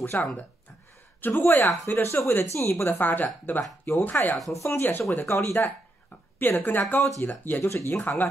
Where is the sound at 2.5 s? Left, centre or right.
Left.